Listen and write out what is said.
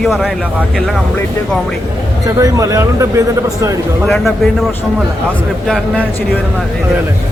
പറയാനില്ല, ബാക്കിയെല്ലാം complete comedy. ചേട്ടാ, ഈ മലയാളം ഡബ് ചെയ്തതിന്റെ പ്രശ്നമായിരിക്കും? മലയാളം ഡബിന്റെ പ്രശ്നമൊന്നുമല്ല, ആ സ്ക്രിപ്റ്റ് തന്നെ ചിരി വരുന്ന. അതല്ലേ?